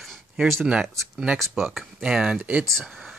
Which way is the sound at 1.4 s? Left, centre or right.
Centre.